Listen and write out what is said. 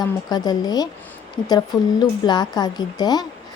ಮುಖದಲ್ಲಿ ಈ ಥರ ಫುಲ್ಲು ಬ್ಲ್ಯಾಕ್ ಆಗಿದ್ದೆ.